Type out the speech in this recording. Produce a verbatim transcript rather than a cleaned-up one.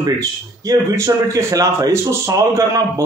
Bridge, ये Wheatstone bridge के खिलाफ है। इसको सॉल्व करना।